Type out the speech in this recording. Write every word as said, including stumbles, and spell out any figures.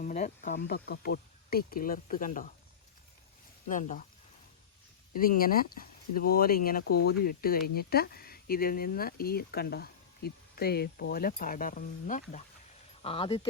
നമ്മുടെ കമ്പൊക്കെ പൊട്ടി കിളിർത്ത് കണ്ടോ, ഇതുണ്ടോ, ഇതിങ്ങനെ ഇതുപോലെ ഇങ്ങനെ കോതി വിട്ട് കഴിഞ്ഞിട്ട് ഇതിൽ നിന്ന് ഈ കണ്ടോ ഇതേപോലെ പടർന്ന് ഇതാ ആദ്യത്തെ.